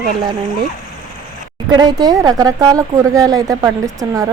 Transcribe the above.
వెళ్ళానండి. ఇక్కడైతే రకరకాల కూరగాయలు అయితే పండిస్తున్నారు.